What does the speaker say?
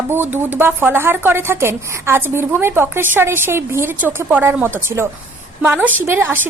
দুধ বা ফলাহার করে থাকেন। আজ বীরভূমের বক্রেশ্বরে সেই ভিড় চোখে পড়ার মতো ছিল। মানুষ শিবের আশীর্বাদ।